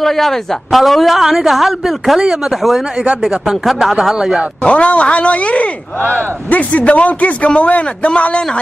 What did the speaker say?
Ula yaabaysaa? Alowya aniga hal bil kaliya madaxweyne iga dhiga, tan ka dhacda hala yaab. Horaan waxaa loo yidhi digsi daboolkiiska maweena damacleen.